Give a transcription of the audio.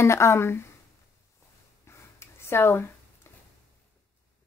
And so.